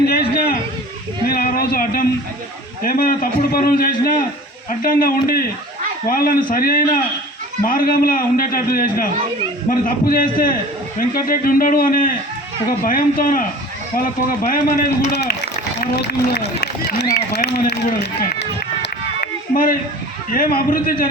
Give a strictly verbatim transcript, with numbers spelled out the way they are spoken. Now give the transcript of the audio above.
చేసినా నేను ఆ రోజు అడ్డం, ఏమైనా తప్పుడు పనులు చేసినా అడ్డంగా ఉండి వాళ్ళని సరి అయిన మార్గంలో ఉండేటట్టు చేసిన. మరి తప్పు చేస్తే వెంకటరెడ్డి ఉండడు అనే ఒక భయంతోన వాళ్ళకు ఒక భయం అనేది కూడా ఆ రోజుల్లో నేను ఆ భయం అనేది కూడా పెట్టాను. మరి ఏం అభివృద్ధి జరిగింది?